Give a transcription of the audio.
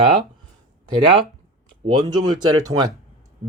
대략 원조 물자를 통한.